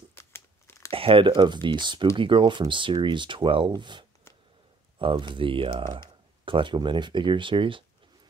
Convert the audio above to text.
Head of the Spooky Girl from Series 12 of the Collectible Minifigure series.